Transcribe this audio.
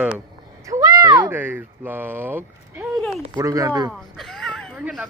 Of 12! Payday's vlog. Payday's What are we gonna do? We're gonna